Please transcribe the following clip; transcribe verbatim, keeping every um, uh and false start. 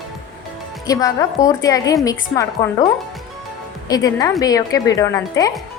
ಇವಾಗ ಪೂರ್ತಿಯಾಗಿ ಮಿಕ್ಸ್ ಮಾಡಿಕೊಂಡು ಇದನ್ನು ಬೇಯೋಕ್ಕೆ ಬಿಡೋಣಂತೆ.